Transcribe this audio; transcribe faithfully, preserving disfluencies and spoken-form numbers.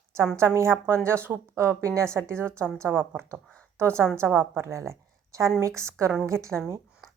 चमचा मी आपण जो सूप पिण्यासाठी जो चमचा वापरतो तो चमचा वापरलेला आहे. छान मिक्स करून घेतलं मी.